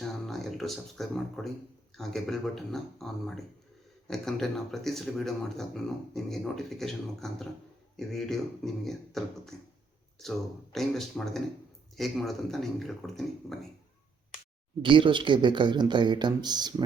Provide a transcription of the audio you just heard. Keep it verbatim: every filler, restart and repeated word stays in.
ಚಾನಲ್ನ ಎಲ್ಲರೂ ಸಬ್ಸ್ಕ್ರೈಬ್ ಮಾಡ್ಕೊಳ್ಳಿ, ಹಾಗೆ ಬೆಲ್ ಬಟನ್ನ ಆನ್ ಮಾಡಿ. ಯಾಕಂದರೆ ನಾವು ಪ್ರತಿ ಸಲ ವೀಡಿಯೋ ಮಾಡಿದಾಗ್ಲೂ ನಿಮಗೆ ನೋಟಿಫಿಕೇಷನ್ ಮುಖಾಂತರ ಈ ವಿಡಿಯೋ ನಿಮಗೆ ತಲುಪುತ್ತೆ. So time waste ಮಾಡ್ದೇ ಹೇಗೆ ಮಾಡೋದಂತ ನಿಮ್ಗೆ ಹೇಳ್ಕೊಡ್ತೀನಿ, ಬನ್ನಿ. ಗೀ ರೋಸ್ಟ್ಗೆ ಬೇಕಾಗಿರೋಂಥ ಐಟಮ್ಸ್.